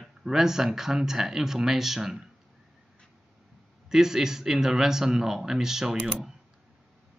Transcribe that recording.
Ransom contact information. This is in the ransom note. Let me show you.